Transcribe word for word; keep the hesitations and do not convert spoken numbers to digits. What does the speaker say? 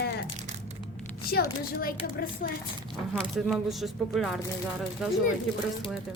Ще одна жилейка браслет. Ага, це, мабуть, щось популярне зараз, да, жилейки, браслети.